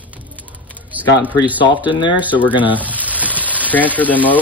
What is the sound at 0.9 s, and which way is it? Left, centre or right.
Speech, centre.